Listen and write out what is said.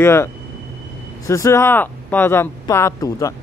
月14号，八站八堵站。